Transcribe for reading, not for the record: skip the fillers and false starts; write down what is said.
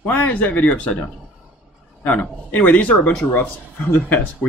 Why is that video upside down? I don't know. Anyway, these are a bunch of roughs from the past week.